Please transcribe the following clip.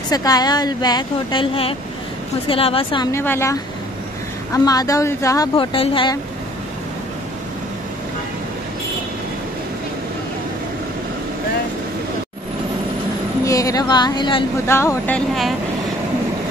सकाया अल back hotel है। उसके अलावा सामने वाला अमादा उल ज़हब होटल है। ये रवाहिल अल हुदा होटल है।